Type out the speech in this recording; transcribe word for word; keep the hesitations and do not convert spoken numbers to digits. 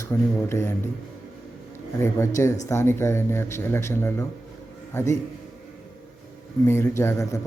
కొని ఓటేయండి. రేపు వచ్చే స్థానిక ఎలక్షన్లలో అది మీరు జాగ్రత్త.